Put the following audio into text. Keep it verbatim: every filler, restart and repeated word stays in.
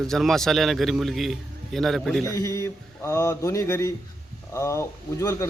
जन्मास आल्यानं घरी मुलगी येणाऱ्या पिढीला? मुलगी ही अ, दोन्ही घरी अ, उज्ज्वल करते.